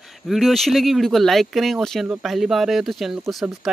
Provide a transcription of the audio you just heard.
Video अच्छी लगी video को लाइक करें और चैनल पर पहली बार आए हो तो चैनल को सब्सक्राइब।